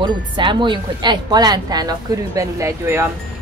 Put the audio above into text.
Úgy számoljunk, hogy egy palántának körülbelül egy olyan